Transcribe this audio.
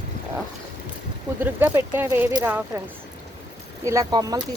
కుదురుగ్గా పెట్టేవి ఏవి రావు ఫ్రెండ్స్. ఇలా కొమ్మలు.